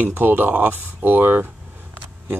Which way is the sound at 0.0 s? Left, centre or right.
Right.